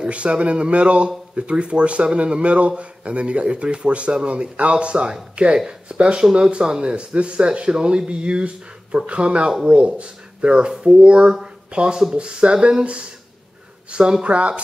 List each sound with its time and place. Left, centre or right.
0.0 s speech: right
13.8 s speech: right